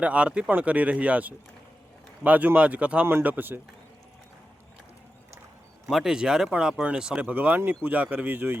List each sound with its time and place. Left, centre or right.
0.0 s speech: centre
5.9 s speech: centre; by 8.5 s right